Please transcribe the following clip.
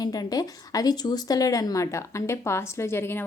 ఏంటంటే అది చూస్తలేడనమాట. అంటే పాస్ట్లో జరిగిన.